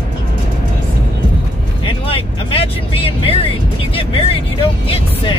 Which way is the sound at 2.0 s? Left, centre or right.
Left.